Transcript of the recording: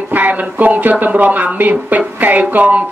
ផែមិនគង់ចុះតម្រាំអាមាសពេជ្រកែវកង។